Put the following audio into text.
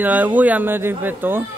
La bulla me respetó.